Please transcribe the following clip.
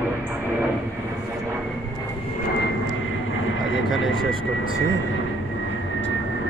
আজ এখানে শেষ করছি।